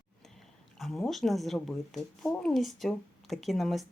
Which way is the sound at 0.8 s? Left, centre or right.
Centre.